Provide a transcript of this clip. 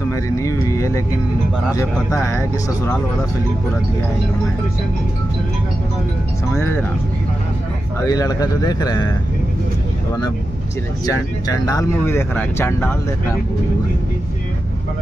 तो मेरी नहीं हुई है, लेकिन मुझे पता है कि ससुराल वाला फीलिंग पूरा दिया है इन्होंने, समझ रहे जनाब। अभी लड़का जो देख रहे हैं तो ना चंडाल मूवी देख रहा है, चंडाल देख रहा है मूवी।